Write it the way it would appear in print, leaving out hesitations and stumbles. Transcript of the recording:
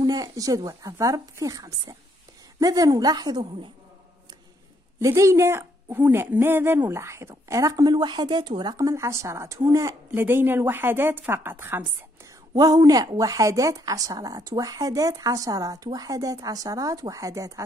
هنا جدول الضرب في 5. ماذا نلاحظ هنا؟ لدينا هنا ماذا نلاحظ؟ رقم الوحدات ورقم العشرات. هنا لدينا الوحدات فقط 5، وهنا وحدات عشرات، وحدات عشرات، وحدات عشرات، وحدات.